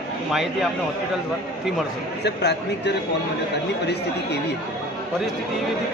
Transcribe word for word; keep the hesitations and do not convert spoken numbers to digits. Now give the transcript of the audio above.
માહિતી આપને હોસ્પિટલથી મળશે. સાહેબ, પ્રાથમિક જ્યારે કોલ મળ્યો ત્યારની પરિસ્થિતિ કેવી હતી? પરિસ્થિતિ એવી હતી.